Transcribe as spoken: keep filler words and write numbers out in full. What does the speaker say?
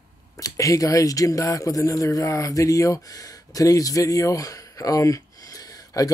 Hey guys, Jim back with another uh, video. Today's video, um, I got